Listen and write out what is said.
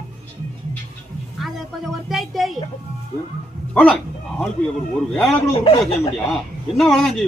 அதை கொஞ்சம் ஒரு தேய் தேய். போலாம். ஆளுக்கு ஒரு வேலை கூட உருப்படியா செய்ய மாட்டியா? என்ன வேலை தான் செய்வ?